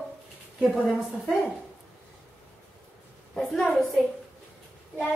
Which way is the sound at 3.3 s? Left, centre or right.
Centre.